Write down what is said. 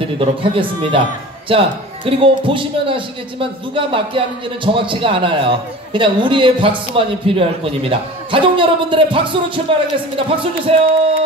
드리도록 하겠습니다. 자, 그리고 보시면 아시겠지만 누가 맞게 하는지는 정확치가 않아요. 그냥 우리의 박수만이 필요할 뿐입니다. 가족 여러분들의 박수로 출발하겠습니다. 박수 주세요.